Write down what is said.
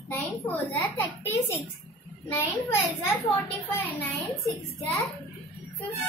9 4 are 36, 9 5 are 45, 9 6 are 50.